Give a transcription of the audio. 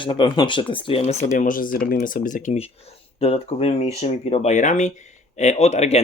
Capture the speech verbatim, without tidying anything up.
Na pewno przetestujemy sobie, może zrobimy sobie z jakimiś dodatkowymi mniejszymi pirobajerami od Argena.